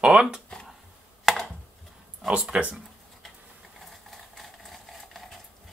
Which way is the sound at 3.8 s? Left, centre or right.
Centre.